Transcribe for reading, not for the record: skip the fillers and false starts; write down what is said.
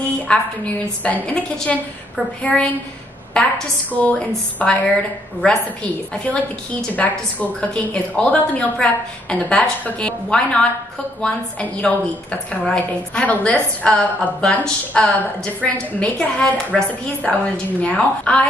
Afternoon spent in the kitchen preparing back to school inspired recipes. I feel like the key to back to school cooking is all about the meal prep and the batch cooking. Why not cook once and eat all week? That's kind of what I think. I have a list of a bunch of different make ahead recipes that I want to do now. I